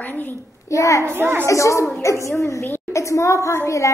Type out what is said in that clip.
Anything. Yeah, it's just normal, you're a human being. It's more popular.